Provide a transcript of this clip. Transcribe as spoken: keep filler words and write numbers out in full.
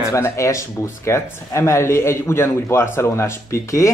S Busquets, emellé egy ugyanúgy barcelonás Piqué.